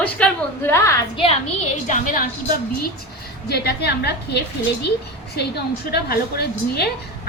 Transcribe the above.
নমস্কার বন্ধুরা, আজকে আমি এই জামের আঁটি বা বীজ যেটাকে আমরা খেয়ে ফেলে দিই সেইটা অংশটা ভালো করে ধুয়ে।